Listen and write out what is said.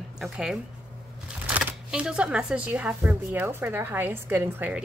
Okay? Angels, what message do you have for Leo for their highest good and clarity?